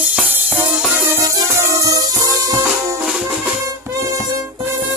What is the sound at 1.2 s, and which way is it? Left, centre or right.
Music, right.